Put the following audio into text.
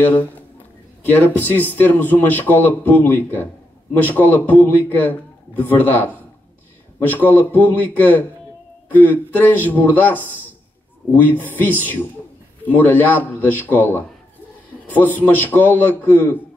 Que era preciso termos uma escola pública de verdade, uma escola pública que transbordasse o edifício muralhado da escola, que fosse uma escola que